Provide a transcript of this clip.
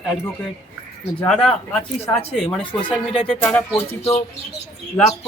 Advocate, যারা artist আছে, মানে সোশ্যাল মিডিয়াতে তারা পরিচিত লাভ।